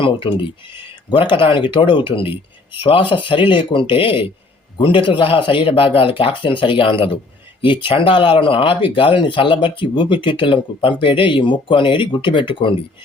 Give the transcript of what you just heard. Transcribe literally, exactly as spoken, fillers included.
అవుతుంది. గురక దానికి తోడవుతుంది. శ్వాస సరి లేకుంటే గుండెతో సహా శరీర భాగాలకి ఆక్సిజన్ సరిగా అందదు. ఈ చండాలాలను ఆపి గాలిని చల్లబర్చి ఊపిరితిత్తులకు పంపేదే ఈ ముక్కు అనేది గుర్తుపెట్టుకోండి.